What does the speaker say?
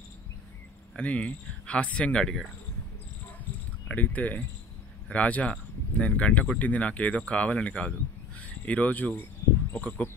అని హాస్యంగా అడిగాడు. అడిగితే, రాజా, నేను గంట కొట్టింది నాకేదో కావాలని కాదు. ఈరోజు ఒక గొప్ప